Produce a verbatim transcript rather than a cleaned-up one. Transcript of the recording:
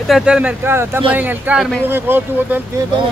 Este es el mercado, estamos en el Carmen.